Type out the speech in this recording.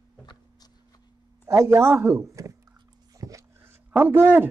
At Yahoo. I'm good.